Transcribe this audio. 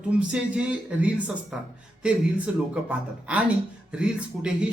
तुमचे जे रील्स असतात ते रील्स लोक पाहतात आणि रील्स कुठेही.